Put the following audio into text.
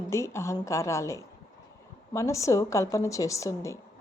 బుద్ధి అహంకారాలే. మనస్సు కల్పన చేస్తుంది.